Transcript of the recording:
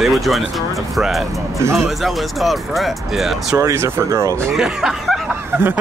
They would join a frat. Oh, is that what it's called, frat? Yeah. Sororities are for girls.